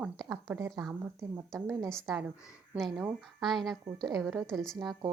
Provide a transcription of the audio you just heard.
ఉంటే అప్పుడే రామ్మూర్తి మొత్తం వినేస్తాడు. నేను ఆయన కూతురు ఎవరో తెలిసినా.